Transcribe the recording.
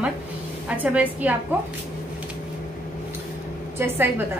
अच्छा, मैं इसकी आपको चेस्ट साइज बता।